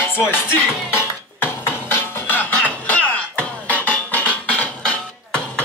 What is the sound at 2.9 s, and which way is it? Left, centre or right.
Music, centre.